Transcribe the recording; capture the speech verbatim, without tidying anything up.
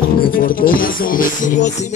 Mi fortuna son mis hijos y